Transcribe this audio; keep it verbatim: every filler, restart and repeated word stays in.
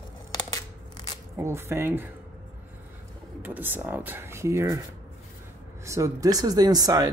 A little thing. Put this out here. So this is the inside.